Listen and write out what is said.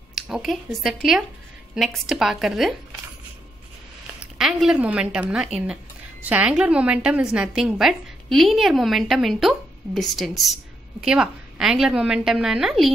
Okay, is that clear? Next பார்க்குறது angular மொமெண்டம்னா என்ன? So angular momentum is nothing but linear momentum into distance. ஓகேவா? Angular மொமெண்டம்னா என்ன?